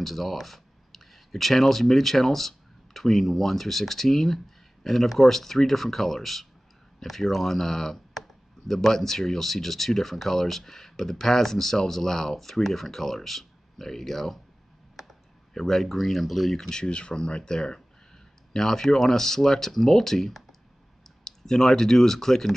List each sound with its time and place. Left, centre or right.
0.0 s speech: centre
16.6 s speech: left